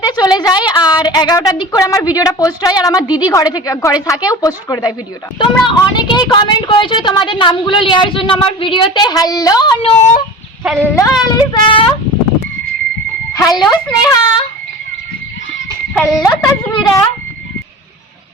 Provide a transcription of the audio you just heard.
চলে যায় আর 11টার দিক করে আমার ভিডিওটা পোস্ট হয়, আর আমার দিদি ঘরে থাকেও পোস্ট করে দেয় ভিডিওটা। তোমরা অনেকেই কমেন্ট করেছো তোমাদের নামগুলো নেওয়ার জন্য আমার ভিডিওতে। Hello Anu, hello Eliza, hello Sneha, hello Tajmira.